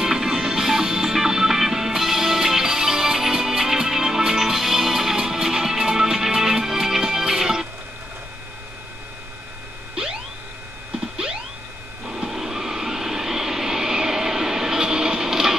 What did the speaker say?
(no speech)